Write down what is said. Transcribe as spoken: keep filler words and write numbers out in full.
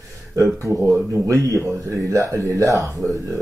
Pour nourrir les, les larves.